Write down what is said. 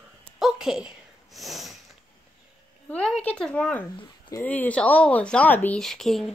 Okay. Whoever gets this wrong, it's all zombies can.